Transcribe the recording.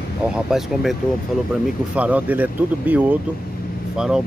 Ó, o rapaz comentou, falou pra mim que o farol dele é tudo biodo, farol